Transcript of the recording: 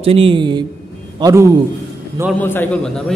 चाहिँ नि अरू नर्मल साइकलभन्दा पनि।